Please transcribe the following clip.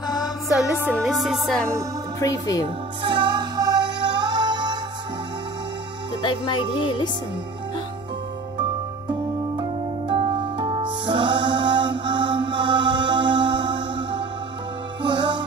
So listen, this is the preview that they've made here. Listen.